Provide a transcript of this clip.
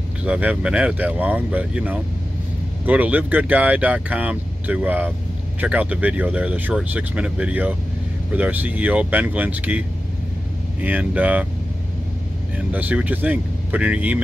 Because I haven't been at it that long, but you know. Go to livegoodguy.com to check out the video there, the short 6-minute video with our CEO, Ben Glinsky, and see what you think. Put in your email.